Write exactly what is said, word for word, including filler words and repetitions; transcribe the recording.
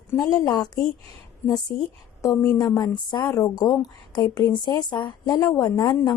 Na lalaki na si Tominamansa Rogong kay Prinsesa Lalawanan ng.